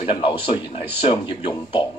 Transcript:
一樓雖然係商業用房。